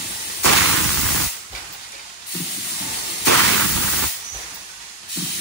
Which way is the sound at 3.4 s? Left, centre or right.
Right.